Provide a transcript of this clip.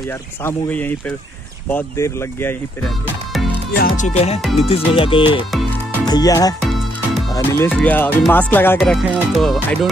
यार शाम हो गई यहीं पे, बहुत देर लग गया यहीं पे रह के। ये आ चुके हैं नीतीश भैया के भैया है नीलेश भैया, अभी मास्क लगा के रखे हैं तो I don't.